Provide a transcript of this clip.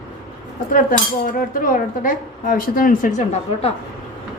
അത്ര എടുത്താൽ. അപ്പോൾ ഓരോരുത്തരും ഓരോരുത്തരുടെ ആവശ്യത്തിനനുസരിച്ച് ഉണ്ടാക്കും കേട്ടോ.